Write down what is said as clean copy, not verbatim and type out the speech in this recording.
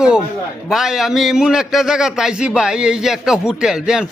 ভাই, আমি এমন একটা জায়গা তাইছি ভাই, এই যে একটা হোটেল দেন।